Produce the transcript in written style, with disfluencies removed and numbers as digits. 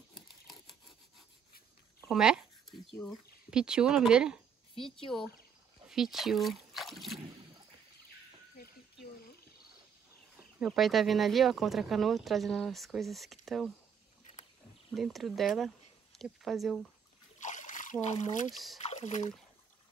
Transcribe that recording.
Como é? Pitiu. Pitiu o nome dele? Fitiu. Fitiu. Meu pai tá vindo ali, ó, com outra canoa, trazendo as coisas que estão dentro dela, que é pra fazer o almoço. Cadê ele?